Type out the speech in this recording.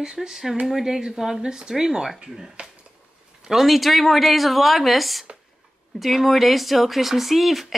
Christmas? How many more days of Vlogmas? 3 more. 2.5. Only 3 more days of Vlogmas. 3 more days till Christmas Eve.